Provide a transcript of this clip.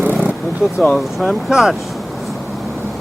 No to co, zacząłem pchać.